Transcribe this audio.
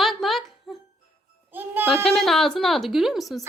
Bak bak. Bak hemen ağzını aldı, görüyor musun?